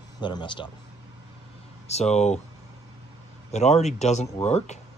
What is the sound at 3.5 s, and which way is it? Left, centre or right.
Speech, centre.